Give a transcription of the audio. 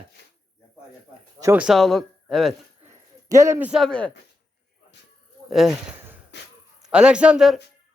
Yapar yapar. Çok sağ olun. Evet. Gelin misafir. Alexander.